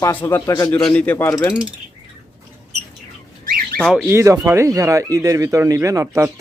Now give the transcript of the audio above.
5,000 টাকা জোড়া নিতে পারবেন, তাও ঈদ অফারে। যারা ঈদের ভিতর নেবেন, অর্থাৎ।